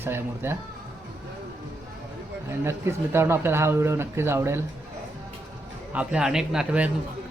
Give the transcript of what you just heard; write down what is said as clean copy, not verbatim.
सगळ्या मूर्त्या. आणि नक्कीच मित्रांनो, आपल्याला हा व्हिडिओ नक्कीच आवडेल. आपल्या अनेक नातेवाईक.